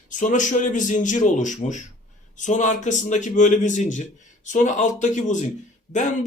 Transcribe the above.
Sonra şöyle bir zincir oluşmuş. Sonra arkasındaki böyle bir zincir. Sonra alttaki bu zincir. Ben